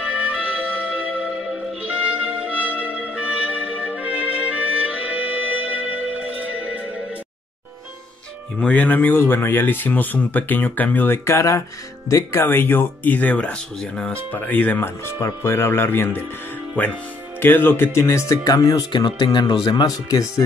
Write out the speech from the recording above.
Y muy bien amigos, bueno, ya le hicimos un pequeño cambio de cara, de cabello y de brazos, ya nada más para, y de manos, para poder hablar bien de él. Bueno, ¿qué es lo que tiene este Kamius que no tengan los demás o que es